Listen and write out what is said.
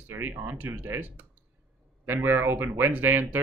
6:30 on Tuesdays. Then we are open Wednesday and Thursday.